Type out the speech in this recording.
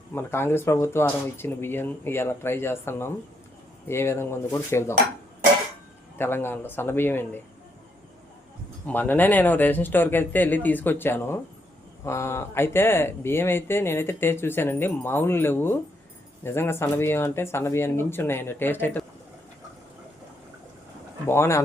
మన కాంగ్రెస్ ప్రభుత్వం ఇచ్చిన బియ్యం ఇలా ట్రై చేస్తున్నాం. ఏ విధంగా ఉందో కూడా చేద్దాం. తెలంగాణలో సన్న బియ్యం అండి. మొన్ననే నేను రేషన్ స్టోర్కి అయితే వెళ్ళి తీసుకొచ్చాను. అయితే బియ్యం అయితే నేనైతే టేస్ట్ చూశానండి, మామూలు లేవు. నిజంగా సన్న బియ్యం అంటే సన్న బియ్యాన్ని మించి ఉన్నాయండి. టేస్ట్ అయితే బాగున్నాయి.